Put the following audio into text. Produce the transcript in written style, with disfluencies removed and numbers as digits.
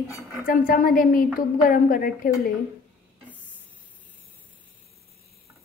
चमचामध्ये मी तूप गरम करत ठेवले.